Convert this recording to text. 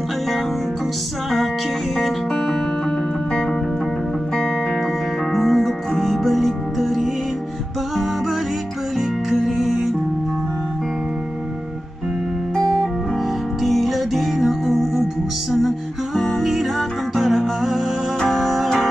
Alam kong sa'kin mundo ko'y baliktarin, babalik-balik ka rin. Tila di nauubusan ng hangin at ng paraan.